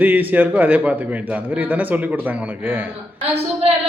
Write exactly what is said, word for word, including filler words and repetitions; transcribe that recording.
ஈஸியாக இருக்கோ அதே பார்த்துக்க வேண்டியது. அந்த மாதிரி இதானே சொல்லி கொடுத்தாங்க உனக்கு. ஆ, சூப்பரா.